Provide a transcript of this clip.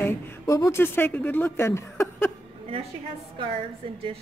Okay. Well, we'll just take a good look then. I know she has scarves and dish.